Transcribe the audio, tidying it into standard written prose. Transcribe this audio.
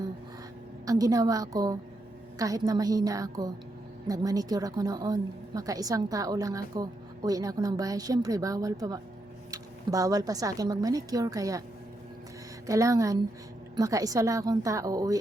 Ang ginawa ko, kahit na mahina ako, nagmanicure ako noon. Makaisang tao lang ako. Uwi na ako ng bahay. Siyempre, bawal pa sa akin magmanicure, kaya kailangan makaisa lang akong tao, uwi.